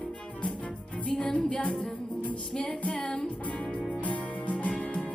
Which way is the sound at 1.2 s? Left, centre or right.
Left.